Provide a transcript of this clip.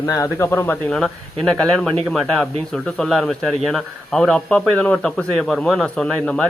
அதுக்கப்புறம் பார்த்தீங்கன்னா என்ன கல்யாணம் பண்ணிக்க மாட்டேன் அப்படின்னு சொல்லிட்டு சொல்ல ஆரம்பிச்சிட்டாரு. ஏன்னா அவர் அப்பப்போ எதனா ஒரு தப்பு செய்ய போறோமோ நான் சொன்னேன் இந்த மாதிரி.